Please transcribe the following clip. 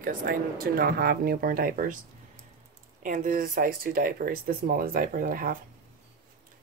Because I do not have newborn diapers. And this is size 2 diaper. It's the smallest diaper that I have.